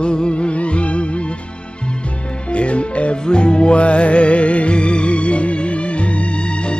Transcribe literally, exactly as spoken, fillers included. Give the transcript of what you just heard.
In every way.